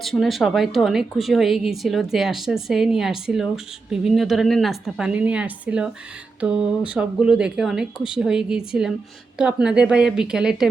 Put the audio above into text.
শুনে সবাই তো অনেক খুশি হয়ে গিয়েছিল, যে আসছে সে নিয়ে আসছিল, বিভিন্ন ধরনের নাস্তা পানি নিয়ে আসছিল। তো সবগুলো দেখে অনেক খুশি হয়ে গিয়েছিলাম। তো আপনাদের ভাইয়া বিকেলের।